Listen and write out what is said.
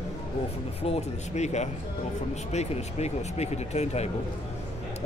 or from the floor to the speaker, or from the speaker to speaker, or speaker to turntable.